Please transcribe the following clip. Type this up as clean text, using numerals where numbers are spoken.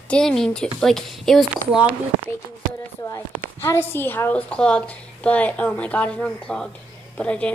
Didn't mean to. Like, it was clogged with baking soda, so I had to see how it was clogged, but I got it unclogged, but I didn't.